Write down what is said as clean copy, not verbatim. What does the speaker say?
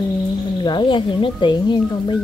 Mình gỡ ra thì nó tiện hơn, còn bây